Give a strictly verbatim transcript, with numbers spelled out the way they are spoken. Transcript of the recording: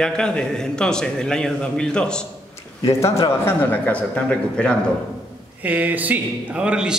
Acá desde entonces, desde el año dos mil dos. Y le están trabajando en la casa, están recuperando. Eh, sí, ahora le